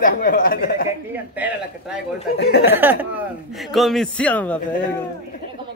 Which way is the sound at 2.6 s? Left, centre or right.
Centre.